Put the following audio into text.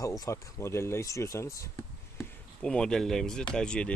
Ufak modeller istiyorsanız bu modellerimizi tercih edebilirsiniz.